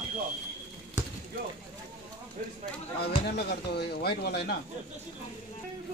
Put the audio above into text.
हाँ, वेनिला कर दो, व्हाइट वाला है ना?